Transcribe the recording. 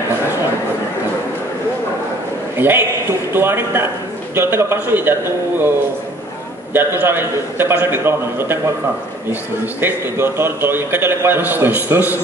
Ella. Hey, tú ahorita, yo te lo paso y ya tú sabes, yo te paso el micrófono, yo lo tengo acá. Listo, listo. Listo, yo todo bien que yo le cuadro. Dos, dos, dos.